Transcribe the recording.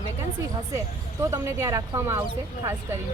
Vacancy હશે તો તમને ત્યાં રાખવામાં આવશે ખાસ કરીને.